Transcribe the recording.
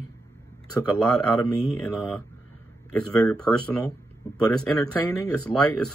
Took a lot out of me, and it's very personal, but it's entertaining. It's light. It's